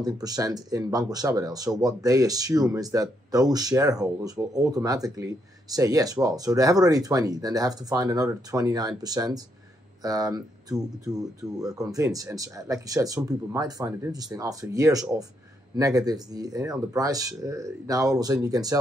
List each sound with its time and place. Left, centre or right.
0.0 s speech: centre